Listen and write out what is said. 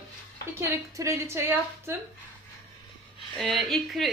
Bir kere traliçe yaptım. İlk